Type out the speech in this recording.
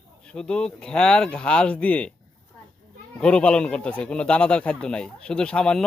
শুধু খ্যার ঘাস দিয়ে গরু পালন করতেছে, কোনো দানাদার খাদ্য নাই, শুধু সামান্য।